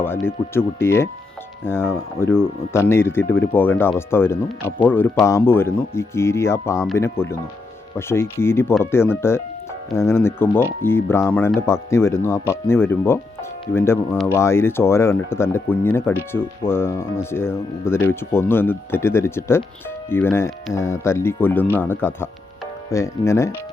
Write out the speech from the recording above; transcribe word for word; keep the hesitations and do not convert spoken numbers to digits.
അല്ലെങ്കിൽ കൊച്ചുകുട്ടിയെ ഒരു തന്നെ ഇരുത്തിയിട്ട് ഇവർ പോകേണ്ട അവസ്ഥ വരുന്നു. അപ്പോൾ ഒരു പാമ്പ് വരുന്നു. ഈ കീരി ആ പാമ്പിനെ കൊല്ലുന്നു. പക്ഷേ ഈ കീരി പുറത്ത് ചെന്നിട്ട് അങ്ങനെ നിൽക്കുമ്പോൾ ഈ ബ്രാഹ്മണന്റെ പത്നി വരുന്നു. ആ പത്നി വരുമ്പോൾ ഇവന്റെ വായിൽ ചോര കണ്ടിട്ട് തന്റെ കുഞ്ഞിനെ കടിച്ചു ഉപദ്രവിച്ച് കൊന്നു എന്ന് തെറ്റിദ്ധരിച്ചിട്ട് ഇവനെ തല്ലി കൊല്ലുന്നതാണ് കഥ. അപ്പോൾ ഇങ്ങനെ.